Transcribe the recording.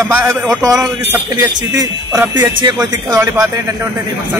Auto वालों की सबके लिए अच्छी थी और अब भी अच्छी है, कोई दिक्कत वाली बात नहीं, डंडे वंडे नहीं।